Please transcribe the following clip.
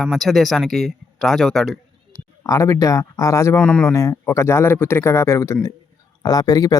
మత్స్యదేశానికి రాజు అవుతాడు. ఆడబిడ్డ ఆ రాజభవనంలోనే ఒక జాలరి పుత్రికగా పెరుగుతుంది. అలా పెరిగి.